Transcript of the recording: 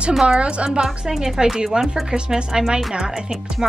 Tomorrow's unboxing, if I do one for Christmas, I might not. I think tomorrow.